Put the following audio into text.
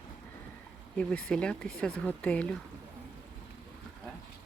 І виселятися з готелю.